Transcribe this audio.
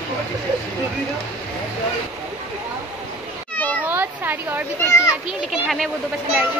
बहुत सारी और भी कुर्तियाँ थी, लेकिन हमें वो दो पसंद आई।